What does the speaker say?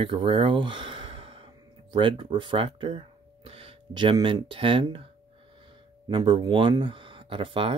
Guerrero, Red Refractor, Gem Mint 10, number 1 out of 5.